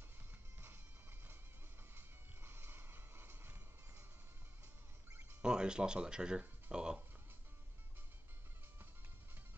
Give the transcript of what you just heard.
Oh, I just lost all that treasure. Oh well.